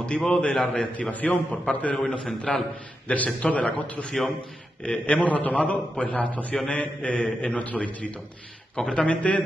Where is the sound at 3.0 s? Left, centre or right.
Left.